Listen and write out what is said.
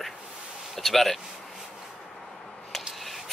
That's about it.